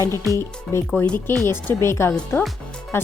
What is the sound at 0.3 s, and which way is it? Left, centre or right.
Speech, left.